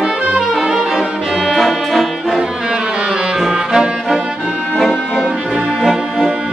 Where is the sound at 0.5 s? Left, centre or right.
Centre.